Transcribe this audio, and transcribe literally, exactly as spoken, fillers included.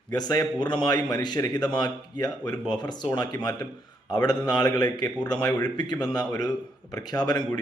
ഗസയെ പൂർണ്ണമായും മനുഷ്യരഹിതമാക്കിയ ഒരു ബഫർ സോണാക്കി മാറ്റും, അവിടെ നിന്ന് ആളുകളെയൊക്കെ പൂർണ്ണമായി ഒഴിപ്പിക്കുമെന്ന ഒരു പ്രഖ്യാപനം കൂടി.